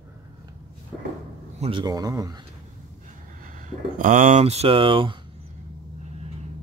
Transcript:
What is going on? So.